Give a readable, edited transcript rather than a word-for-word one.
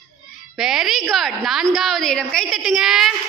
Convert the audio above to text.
Very good. நான்காவது இடம். கை தட்டுங்க.